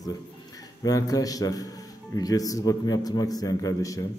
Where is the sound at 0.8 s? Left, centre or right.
Centre.